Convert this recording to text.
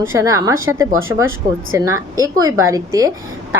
সংসারে আমার সাথে বসবাস করছে না একই বাড়িতে।